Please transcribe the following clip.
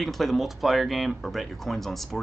You can play the multiplier game or bet your coins on sporting.